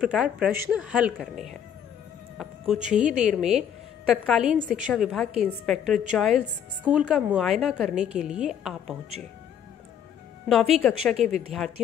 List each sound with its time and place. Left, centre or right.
0.0 s a woman's voice: centre
2.3 s a sound: centre
3.0 s a woman's voice: centre
10.5 s a woman's voice: centre